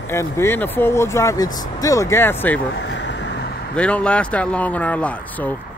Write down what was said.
And being a four-wheel drive, it's still a gas saver. They don't last that long on our lot. So